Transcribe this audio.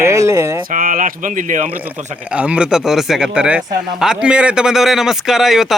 ಹೇಳಿ. ಲಾಸ್ಟ್ ಬಂದು ಇಲ್ಲಿ ಅಮೃತ ತೋರ್ಸಕ್ಕೆ. ಅಮೃತ ತೋರಿಸಕತ್ತಾರೆ. ಆತ್ಮೀಯ ರೈತ ಬಂದವರೇ, ನಮಸ್ಕಾರ. ಇವತ್ತು.